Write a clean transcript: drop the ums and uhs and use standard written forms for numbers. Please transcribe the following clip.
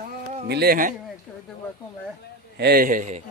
मिले हैं। हे।